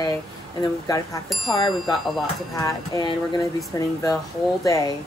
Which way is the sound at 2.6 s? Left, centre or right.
Centre.